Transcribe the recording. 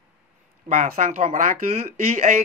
បាទសាំងធម្មតាគឺ EA។